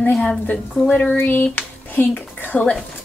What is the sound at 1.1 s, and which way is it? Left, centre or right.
Speech, left.